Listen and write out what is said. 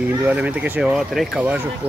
Indudablemente que llevaba tres caballos.